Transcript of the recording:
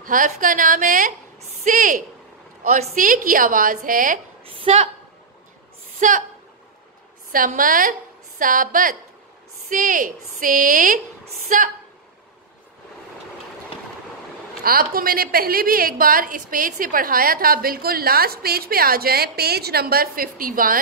हर्फ का नाम है से और से की आवाज है स, स। समर, साबत, से, स। आपको मैंने पहले भी एक बार इस पेज से पढ़ाया था, बिल्कुल लास्ट पेज पे आ जाएं, पेज नंबर 51।